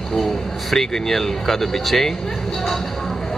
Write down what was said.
Cu frig în el, ca de obicei.